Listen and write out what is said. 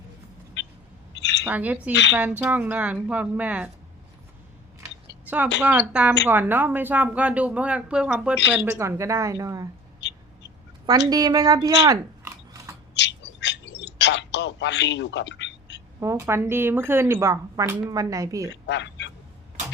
ฝาก FC แฟนช่องนะคุณพ่อคุณแม่ ชอบก็ตามก่อนเนาะไม่ชอบก็ดูเพื่อความเพลิดเพลินไปก่อนก็ได้เนาะฝันดีไหมครับพี่ยอด ครับก็ฟันดีอยู่ครับ โอ้ฝันดีเมื่อคืนนี่บอกฝันวันไหนพี่ ครับ